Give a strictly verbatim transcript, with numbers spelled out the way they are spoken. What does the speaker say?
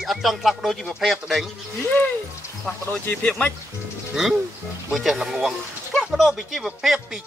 អត់ចង់ផ្លាស់ប្ដូរជីវភាពទៅដេញ ផ្លាស់ប្ដូរជីវភាពម៉េច មើលចេះល្ងងផ្លាស់ប្ដូរពីជីវភាពពី។